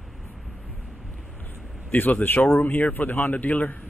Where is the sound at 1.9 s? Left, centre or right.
Left.